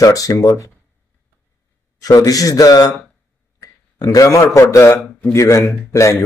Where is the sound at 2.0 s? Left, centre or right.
Left.